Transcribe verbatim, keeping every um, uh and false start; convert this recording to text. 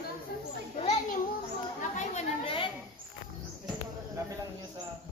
Wala ni mo. Nakay one hundred? Labi lang niyo sa.